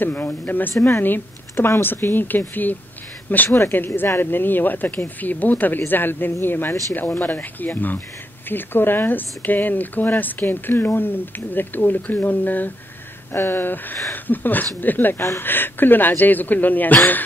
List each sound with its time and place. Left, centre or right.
0.0 s speech: left
0.7 s speech: left
3.4 s speech: left
3.7 s speech: left
15.1 s speech: left